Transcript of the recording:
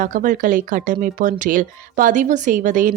தகவல்களை கட்டமைப்பொன்றில் பதிவு செய்வதே.